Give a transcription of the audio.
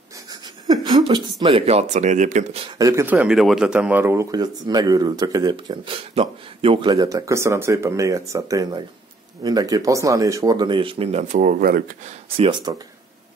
Most ezt megyek játszani egyébként. Egyébként olyan videóötletem van róluk, hogy ezt megőrültök egyébként. Na, jók legyetek. Köszönöm szépen még egyszer, tényleg. Mindenképp használni és hordani, és mindent fogok velük. Sziasztok!